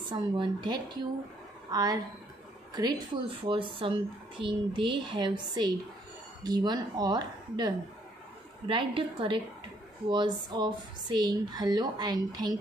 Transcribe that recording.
Someone that you are grateful for something they have said, given or done. Write the correct words of saying hello and thank.